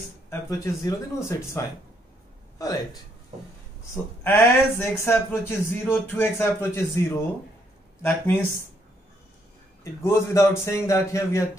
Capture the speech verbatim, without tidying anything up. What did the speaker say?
Approaches zero, then also it's fine. Alright. So as x approaches zero, two x approaches zero, that means it goes without saying that here we are